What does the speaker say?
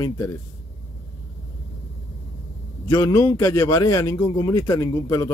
Interés. Yo nunca llevaré a ningún comunista a ningún pelotón.